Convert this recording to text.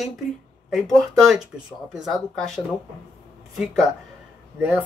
Sempre é importante, pessoal. Apesar do caixa não fica, né,